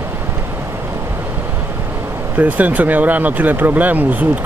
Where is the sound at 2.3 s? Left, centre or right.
Centre.